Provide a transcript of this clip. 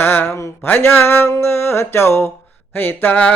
พญาเจ้าให้ตา